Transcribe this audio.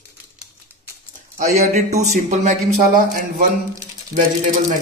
I added 2 simple Maggi masala and 1 vegetable Maggi.